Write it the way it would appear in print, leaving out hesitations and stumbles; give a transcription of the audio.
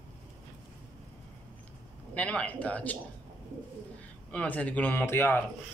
يعني ما يحتاج، مو مثلا تقولون مطيار.